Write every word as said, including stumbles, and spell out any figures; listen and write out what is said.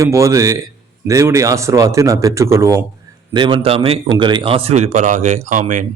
போது தேவனுடைய ஆசீர்வாதத்தை நாம் பெற்றுக்கொள்வோம். தேவன் தாமே உங்களை ஆசீர்வதிப்பாராக. ஆமேன்.